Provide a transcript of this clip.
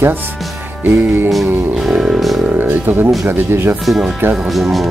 Et étant donné que je l'avais déjà fait dans le cadre de mon